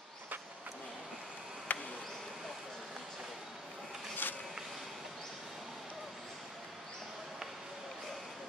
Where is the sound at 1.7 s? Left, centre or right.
Left.